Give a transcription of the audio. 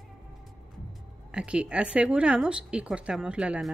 Aquí aseguramos y cortamos la lana.